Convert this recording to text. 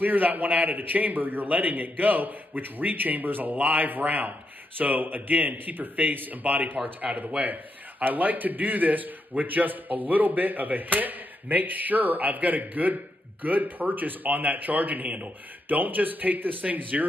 Clear that one out of the chamber, you're letting it go, which rechambers a live round. So again, keep your face and body parts out of the way. I like to do this with just a little bit of a hit. Make sure I've got a good purchase on that charging handle. Don't just take this thing zero.